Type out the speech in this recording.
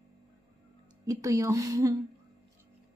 Ito yung